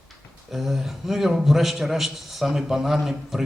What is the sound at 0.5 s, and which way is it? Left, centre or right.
A man's voice, centre.